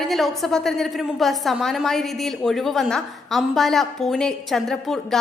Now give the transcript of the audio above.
കഴിഞ്ഞ ലോക്സഭാ തെരഞ്ഞെടുപ്പിന് മുമ്പ് സമാനമായ രീതിയിൽ ഒഴിവ് വന്ന അംബാല, പൂനെ, ചന്ദ്രപൂർ,